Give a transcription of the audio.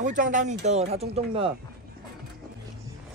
会撞到你的，它重重的。